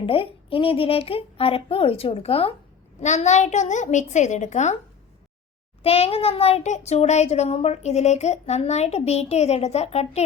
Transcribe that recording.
ഇനി ഇതിലേക്ക് അരപ്പ് ഒഴിച്ചു കൊടുക്കാം. നന്നായിട്ടൊന്ന് മിക്സ് ചെയ്തെടുക്കാം. തേങ്ങ നന്നായിട്ട് ചൂടായി തുടങ്ങുമ്പോൾ ഇതിലേക്ക് നന്നായിട്ട് ബീറ്റ് ചെയ്തെടുത്ത കട്ടി